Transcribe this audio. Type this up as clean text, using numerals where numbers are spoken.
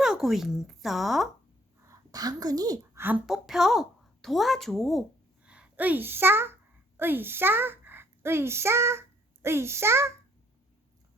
하고 있어? 당근이 안 뽑혀. 도와줘. 으이샤, 으이샤, 으이샤, 으이샤.